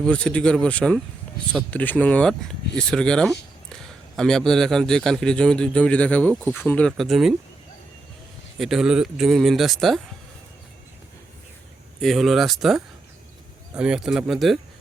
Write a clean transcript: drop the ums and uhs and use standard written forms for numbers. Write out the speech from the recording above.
City corporation 36 নং word, ঈশ্বরগ্রাম। আমি আপনাদের এখন যে কানখিরি জমিটি দেখাবো, খুব সুন্দর একটা জমি। এটা হলো জমির মেন রাস্তা, এই হলো রাস্তা। আমি এখন আপনাদের